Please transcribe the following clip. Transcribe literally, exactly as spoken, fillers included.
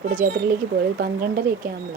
കുടജാദ്രിയിലേക്ക് പോയത് പന്ത്രണ്ടരയൊക്കെ ആകുമ്പോഴാണ്.